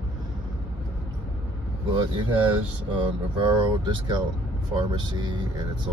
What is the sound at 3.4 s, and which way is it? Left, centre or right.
Speech, centre.